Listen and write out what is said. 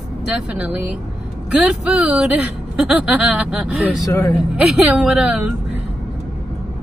Definitely. Good food. For sure. And what else?